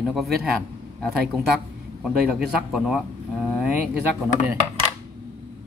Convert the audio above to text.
Nó có vết hàn, thay công tắc. Còn đây là cái rắc của nó. Đấy, cái rắc của nó đây này.